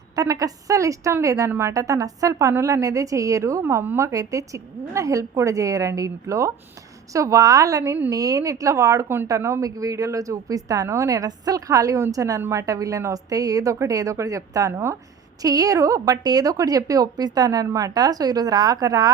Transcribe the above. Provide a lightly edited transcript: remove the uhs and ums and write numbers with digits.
తనకు అస్సలు ఇష్టం లేదనమాట. తను అస్సలు పనులు అనేది చెయ్యరు. మా అమ్మకైతే చిన్న హెల్ప్ కూడా చేయరండి ఇంట్లో. సో వాళ్ళని నేను ఎట్లా వాడుకుంటానో మీకు వీడియోలో చూపిస్తాను. నేను అస్సలు ఖాళీ ఉంచను అనమాట. వీళ్ళని వస్తే ఏదో ఒకటి ఏదో ఒకటి చెప్తాను, చెయ్యరు, బట్ ఏదో ఒకటి చెప్పి ఒప్పిస్తాను అనమాట. సో ఈరోజు రాక.